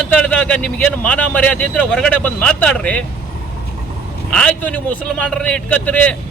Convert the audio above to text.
ಅಂತ ಹೇಳಿದಾಗ ನಿಮ್ಗೇನು ಮಾನ ಮರ್ಯಾದೆ ಇದ್ರೆ ಹೊರಗಡೆ ಬಂದು ಮಾತಾಡ್ರಿ. ಆಯ್ತು, ನೀವು ಮುಸಲ್ಮಾನರನ್ನೇ ಇಟ್ಕತ್ತೀರಿ.